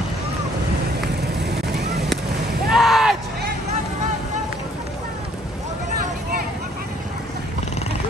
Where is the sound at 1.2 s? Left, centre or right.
Right.